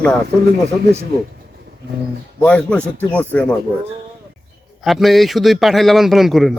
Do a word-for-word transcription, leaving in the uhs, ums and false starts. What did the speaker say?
না, চল্লিশ বছর বেশি বয়স, পঁয়ষট্টি পড়ছে আমার বয়স। আপনি এই শুধু পাঠাই লালন পালন করেন?